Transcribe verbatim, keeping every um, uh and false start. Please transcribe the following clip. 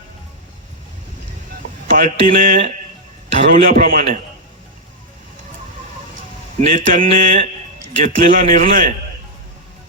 पार्टीने ठरवल्याप्रमाणे नेत्यांनी घेतलेला निर्णय.